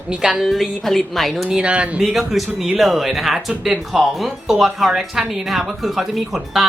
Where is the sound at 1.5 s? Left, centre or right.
Centre.